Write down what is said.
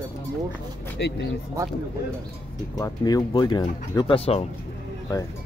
Eita, 4 mil boi grande. E 4 mil boi grande, viu, pessoal? É.